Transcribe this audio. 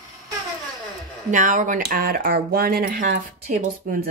Now we're going to add our 1.5 tablespoons